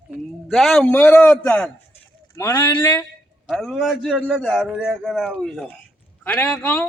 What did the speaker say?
જા મરો તાર. મણો એટલે? હલવા છું એટલે દારૂડિયા કરાવું છું. ખરેખર કહું.